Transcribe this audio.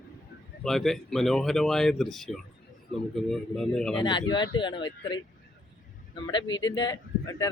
വളരെ മനോഹരമായ ദൃശ്യമാണ് നമുക്ക് ഇവിടെ നിന്ന് കാണാൻ ഞാൻ പറ്റുന്നത്. ആദ്യമായിട്ട് കാണുക ഇത്രയും നമ്മുടെ വീടിന്റെ.